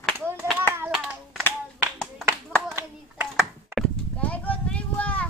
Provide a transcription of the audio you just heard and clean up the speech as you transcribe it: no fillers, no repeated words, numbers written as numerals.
गोंधळा आला उद्या गोंधळी भवानीचा. काय गोंधळी बुवा?